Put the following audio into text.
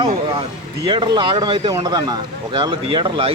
థియేటర్లో ఆగడం అయితే ఉండదన్న. ఒకవేళ థియేటర్లో.